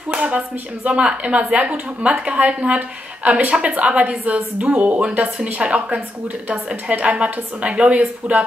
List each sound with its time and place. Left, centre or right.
0.1 s a woman's voice: right